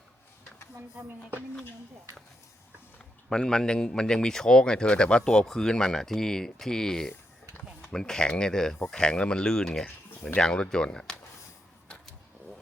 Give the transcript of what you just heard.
มันทำยังไงก็ไม่นิ่มน้ำเถอะ มันยังมีโช้คไงเธอ แต่ว่าตัวพื้นมันอ่ะที่ แข็ง มันแข็งไงเธอพอแข็งแล้วมันลื่นไงเหมือนยางรถยนต์อ่ะ